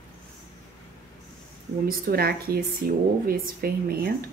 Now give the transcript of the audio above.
Vou misturar aqui esse ovo e esse fermento.